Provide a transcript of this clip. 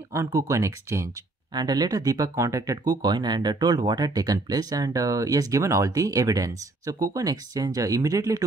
On KuCoin exchange. And later Deepak contacted KuCoin and told what had taken place, and he has given all the evidence. So KuCoin exchange immediately took